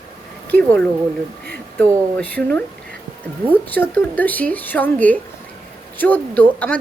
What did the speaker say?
কি বলবো বলুন তো? শুনুন, ভূত চতুর্দশীর সঙ্গে 14 আমাদের।